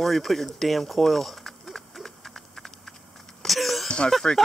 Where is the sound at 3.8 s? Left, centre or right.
Left.